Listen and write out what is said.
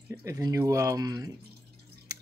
The new